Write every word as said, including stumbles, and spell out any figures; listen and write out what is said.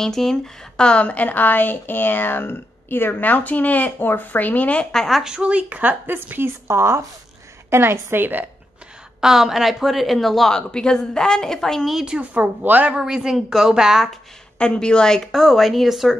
Painting, um, and I am either mounting it or framing it, I actually cut this piece off and I save it. Um, and I put it in the log, because then if I need to, for whatever reason, go back and be like, oh, I need a certain